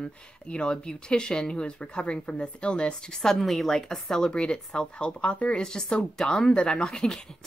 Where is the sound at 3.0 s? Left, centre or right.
Centre.